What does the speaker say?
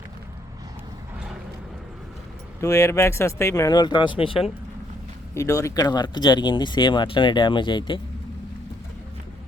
Two air bags వస్తాయి, manual transmission. ఈ door ఇక్కడ వర్క్ జరిగింది, సేమ్ అట్లనే డ్యామేజ్ అయితే.